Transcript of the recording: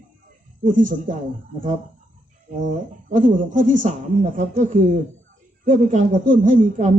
ผู้ที่สนใจนะครับ วัตถุประสงค์ข้อที่3นะครับก็คือเพื่อเป็นการกระตุ้นให้มีการ